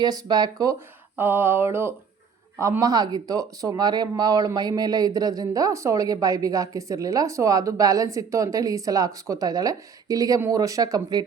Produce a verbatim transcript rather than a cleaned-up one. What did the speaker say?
Years back ಅವಳು ಅಮ್ಮ ಆಗಿತ್ತು. ಸೊ ಮಾರಿಯಮ್ಮ ಅವಳ ಮೈ ಮೇಲೆ ಇದ್ರೋದ್ರಿಂದ ಸೊ ಅವಳಿಗೆ ಬಾಯಿ ಬೀಗ ಹಾಕಿಸಿರಲಿಲ್ಲ. ಸೊ ಅದು ಬ್ಯಾಲೆನ್ಸ್ ಇತ್ತು ಅಂತೇಳಿ ಈ ಸಲ ಹಾಕ್ಸ್ಕೊತಾ ಇದ್ದಾಳೆ. ಇಲ್ಲಿಗೆ ಮೂರು ವರ್ಷ ಕಂಪ್ಲೀಟ್.